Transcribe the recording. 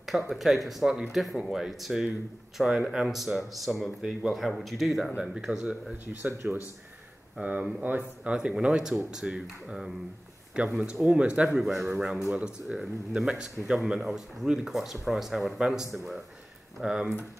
Cut the cake a slightly different way to try and answer some of the, well, how would you do that then? Because as you said, Joyce, I think when I talk to governments almost everywhere around the world, the Mexican government, I was really quite surprised how advanced they were.